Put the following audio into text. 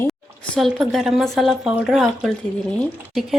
ಸ್ವಲ್ಪ garam masala powder ಹಾಕ್ಕೊಳ್ತಿದ್ದೀನಿ. Chicken.